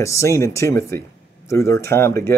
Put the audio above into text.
Has seen in Timothy through their time together.